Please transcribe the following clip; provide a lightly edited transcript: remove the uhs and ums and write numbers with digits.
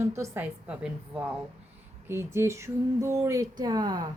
পর্যন্ত সাইজ পাবেন। ওয়াও, কি যে সুন্দর এটা।